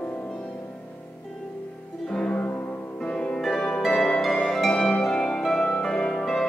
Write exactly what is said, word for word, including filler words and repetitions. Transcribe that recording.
(no speech)